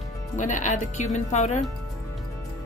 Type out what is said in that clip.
I'm going to add the cumin powder.